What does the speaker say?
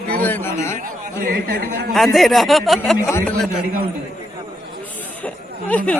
8:30 వరకు అంతేనా? రెడీగా ఉంటుంది.